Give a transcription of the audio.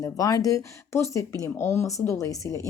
Vardı. Pozitif bilim olması dolayısıyla.